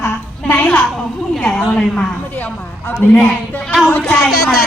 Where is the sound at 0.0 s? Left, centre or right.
Left.